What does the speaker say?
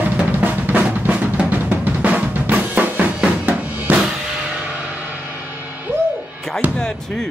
Geiler Typ.